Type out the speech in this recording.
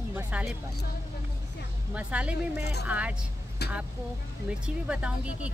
मसाले पर। मसाले में मैं आज आपको मिर्ची भी बताऊंगी कि।